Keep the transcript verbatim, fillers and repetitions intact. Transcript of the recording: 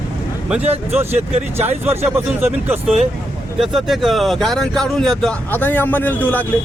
म्हणजे जो शेतकरी चाळीस वर्षापासून जमीन कसतोय, त्याचं ते गायरान काढून या अदानी अंबानीला देऊ लागले.